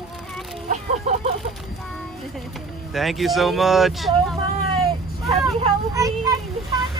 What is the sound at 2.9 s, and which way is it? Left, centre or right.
Speech, centre.